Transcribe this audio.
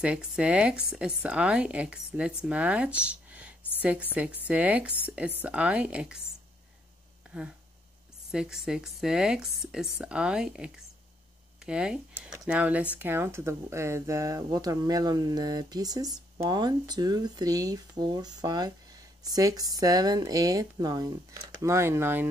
6 6 S I X. Let's match. 6 6 6 S I X. 6 6 6 S I X. Okay, now let's count the watermelon pieces. 1 2 3 4 5 6 7 8 9 9 9.